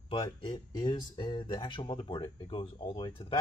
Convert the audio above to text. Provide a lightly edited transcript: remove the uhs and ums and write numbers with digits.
But it is the actual motherboard. It goes all the way to the back.